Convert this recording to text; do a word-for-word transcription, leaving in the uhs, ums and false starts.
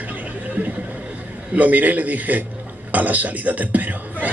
Lo miré y le dije, a la salida te espero.